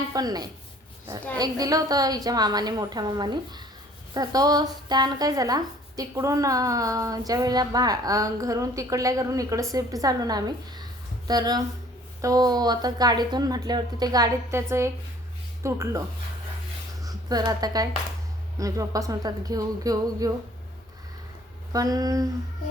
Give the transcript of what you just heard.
पण नाही. तर एक दिलं होतं हिच्या मामाने, मोठ्या मामाने. तर तो स्टँड काय झाला, तिकडून ज्या वेळेला घरून, तिकडल्या घरून इकडं शिफ्ट झालो ना आम्ही, तर तो आता गाडीतून म्हटल्यावरती ते गाडीत त्याचं एक तुटलं. तर आता काय, म्हणजे पप्पाच म्हणतात घेऊ घेऊ घेऊ, पण.